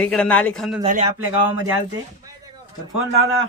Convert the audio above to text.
इकडे नाली खंदून झाली, आपल्या गावामध्ये आलते तर फोन लावला.